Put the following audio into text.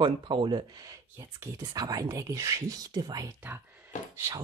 Von Paule. Jetzt geht es aber in der Geschichte weiter. Schau.